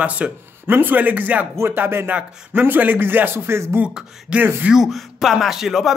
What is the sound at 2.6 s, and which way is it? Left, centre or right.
Speech, right.